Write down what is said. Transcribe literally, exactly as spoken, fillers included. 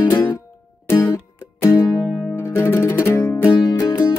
(no speech)